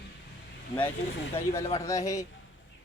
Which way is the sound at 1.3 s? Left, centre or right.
Centre.